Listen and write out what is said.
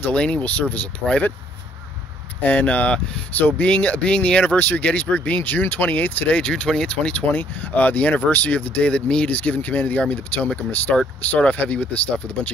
Delany will serve as a private. And so being the anniversary of Gettysburg, being June 28th today, June 28th, 2020, the anniversary of the day that Meade is given command of the Army of the Potomac, I'm going to start off heavy with this stuff with a bunch of